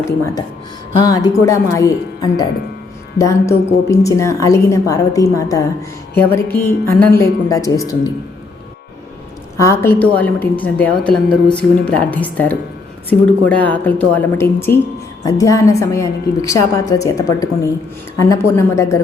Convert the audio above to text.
పార్వతీమాత. అది కూడా మాయే అంటాడు. దాంతో కోపించిన అలిగిన పార్వతీమాత ఎవరికీ అన్నం లేకుండా చేస్తుంది. ఆకలితో అలమటించిన దేవతలందరూ శివుని ప్రార్థిస్తారు. శివుడు కూడా ఆకలితో అలమటించి మధ్యాహ్న సమయానికి భిక్షాపాత్ర చేత పట్టుకుని అన్నపూర్ణమ్మ దగ్గర.